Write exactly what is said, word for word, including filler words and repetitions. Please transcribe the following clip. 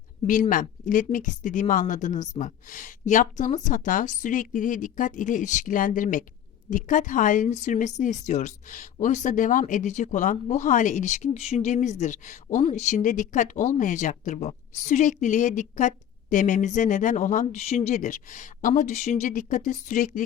Bilmem, iletmek istediğimi anladınız mı? Yaptığımız hata sürekliliği dikkat ile ilişkilendirmek. Dikkat halinin sürmesini istiyoruz. Oysa devam edecek olan bu hale ilişkin düşüncemizdir. Onun içinde dikkat olmayacaktır bu. Sürekliliğe dikkat dememize neden olan düşüncedir. Ama düşünce dikkati sürekli